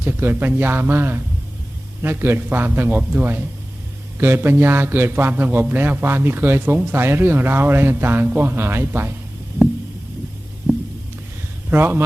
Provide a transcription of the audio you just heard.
จะเกิดปัญญามาก และเกิดความสงบด้วย เกิดปัญญาเกิดความสงบแล้วความที่เคยสงสัยเรื่องราวอะไรต่างๆก็หายไป เพราะ